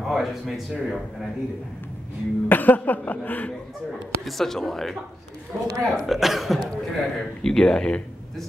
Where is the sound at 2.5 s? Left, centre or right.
Left.